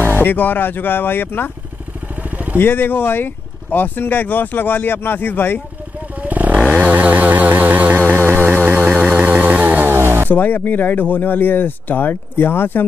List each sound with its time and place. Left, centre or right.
0.2 s speech: left
2.3 s vehicle: right
2.6 s speech: left
6.2 s a sound: right
9.0 s chainsaw: right
9.9 s vehicle: right
10.3 s speech: left